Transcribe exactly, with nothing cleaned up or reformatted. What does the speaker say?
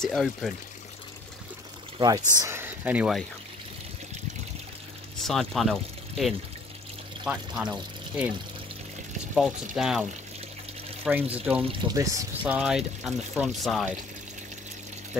It open. Right, anyway, side panel in, back panel in, it's bolted down. The frames are done for this side and the front side.